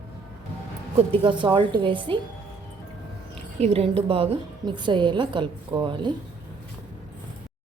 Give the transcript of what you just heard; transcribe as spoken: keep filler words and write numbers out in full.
కొద్దిగా సాల్ట్ వేసి ఇవి రెండు బాగా మిక్స్ అయ్యేలా కలుపుకోవాలి.